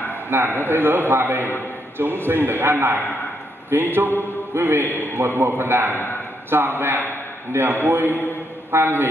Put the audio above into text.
Làm cho thế giới hòa bình, chúng sinh được an lạc. Kính chúc quý vị một mùa Phật đản trọn vẹn niềm vui, hoan hỉ.